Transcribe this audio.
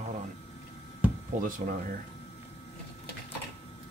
Hold on. Pull this one out here.